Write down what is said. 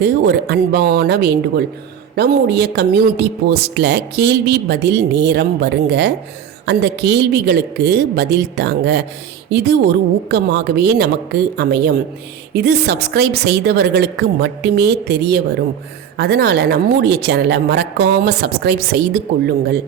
ஒரு அன்பான வேண்டுகோள். நம்முடைய கம்யூனிட்டி போஸ்டில் கேள்வி பதில் நேரம் வருங்க. அந்த கேள்விகளுக்கு பதில் தாங்க. இது ஒரு ஊக்கமாகவே நமக்கு அமையும். இது சப்ஸ்கிரைப் செய்தவர்களுக்கு மட்டுமே தெரிய வரும். அதனால் நம்முடைய சேனலை மறக்காமல் சப்ஸ்கிரைப் செய்து கொள்ளுங்கள்.